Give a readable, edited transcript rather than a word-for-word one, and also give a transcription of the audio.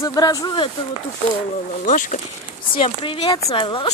Изображу этого тупого ложка. Всем привет, с вами Ложка.